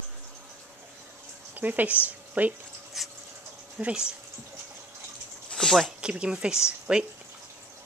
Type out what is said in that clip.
Give me your face. Wait. Give me your face. Good boy. Keep it. Give me your face. Wait.